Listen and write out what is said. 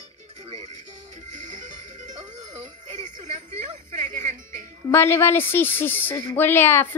Flores. Oh, eres una flor fragante. Vale, sí, huele a